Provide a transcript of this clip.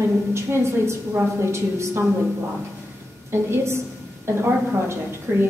Translates roughly to stumbling block, and it's an art project created.